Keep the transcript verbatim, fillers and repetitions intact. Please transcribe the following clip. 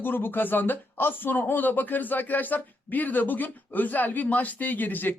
Grubu kazandı? Az sonra ona da bakarız arkadaşlar. Bir de bugün özel bir maç day gelecek.